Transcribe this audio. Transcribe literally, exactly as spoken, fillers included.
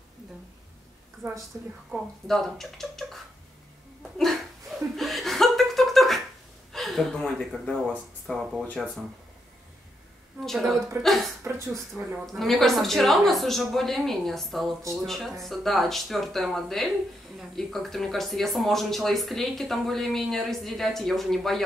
Да. Казалось, что легко. Да, там чик-чик-чик. Тук-тук-тук. Как думаете, когда у вас стало получаться? Вчера. Ну, Когда вот прочувс- прочувствовали. Вот, на какой Ну, мне кажется, вчера у модели? Нас уже более-менее стало получаться. Да, четвертая модель. Да. И как-то, мне кажется, я сама уже начала и склейки там более-менее разделять, и я уже не боялась.